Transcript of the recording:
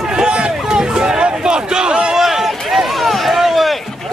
Fuck off! Away!